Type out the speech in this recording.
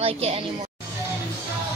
Like it anymore.